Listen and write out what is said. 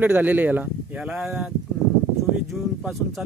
झालेले याला? याला 24 जून पासून चालू.